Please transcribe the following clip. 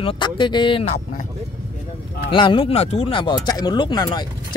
Nó tắc cái nọc này. Là lúc nào chú là bảo chạy một lúc là nó.